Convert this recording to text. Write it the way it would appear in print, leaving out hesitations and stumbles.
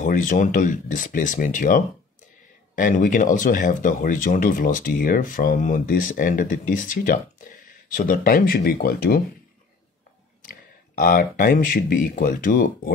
Horizontal displacement here, and we can also have the horizontal velocity here from this end that is theta. So the time should be equal to